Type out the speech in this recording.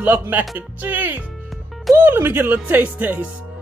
Love mac and cheese. Ooh, let me get a little taste.